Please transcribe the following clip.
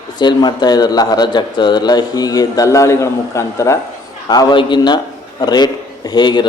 Sale ಮಾಡ್ತಾ ಇದ್ದಾರಲ್ಲ, ಹರಾಜು ಆಗ್ತಾ ಇದಾರಲ್ಲ, ಹೀಗೆ ದಲ್ಲಾಳಿಗಳ ಮುಖಾಂತರ ಆವಾಗಿನ ರೇಟ್ ಹೇಗಿರುತ್ತೆ.